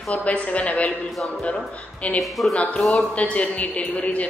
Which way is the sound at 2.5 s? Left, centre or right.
Left.